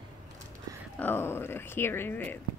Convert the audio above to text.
Oh, here is it.